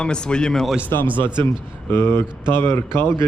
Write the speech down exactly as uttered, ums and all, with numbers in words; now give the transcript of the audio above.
Своїми ось там за цим е, Tower Calgary.